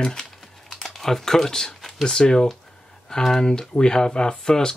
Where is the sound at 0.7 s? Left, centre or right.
Centre.